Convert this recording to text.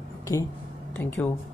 Okay, thank you.